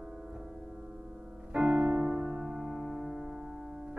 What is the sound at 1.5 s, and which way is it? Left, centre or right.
Music, centre.